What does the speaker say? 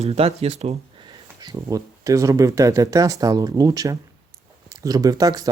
Результат є з того, що от ти зробив те, те, те, стало лучше. Зробив так, стало.